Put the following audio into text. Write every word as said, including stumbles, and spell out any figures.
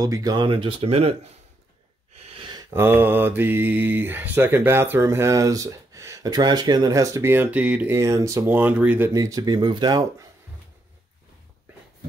Be gone in just a minute. Uh, the second bathroom has a trash can that has to be emptied and some laundry that needs to be moved out.